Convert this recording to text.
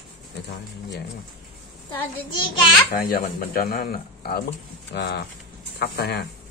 Vậy thôi, đơn giản mà. Giờ mình cho nó ở mức thấp thôi ha.